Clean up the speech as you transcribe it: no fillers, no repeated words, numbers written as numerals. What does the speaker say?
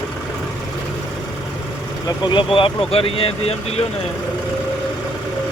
લગભગ લગભગ આપણો ઘર અહીંયાથી સમજી લ્યો ને.